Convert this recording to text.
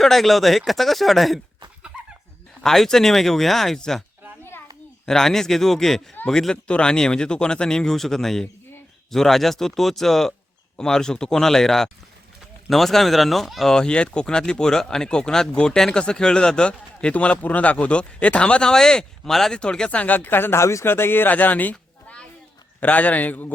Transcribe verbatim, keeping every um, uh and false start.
Shot ऐकला होता. हे कसा कसा शॉट आहे? आयुषचा नेम आहे की बघूया. हा, आयुषचा राणीच घे तू. ओके, बघितलं, तो राणी आहे म्हणजे तो कोणाचा नेम घेऊ शकत नाहीये. जो राजा असतो तोच अ, मारू शकतो कोणालाही. रा नमस्कार मित्रांनो, अ, ही आहेत कोकणातली पोरं आणि कोकणात गोट्याने कसं खेळलं जातं हे तुम्हाला पूर्ण दाखवतो. ए थांबा थांबा, ए मला आधी थोडक्यात सांगा की कसं दहावीस खेळताय की राजा राणी? राजा राणी.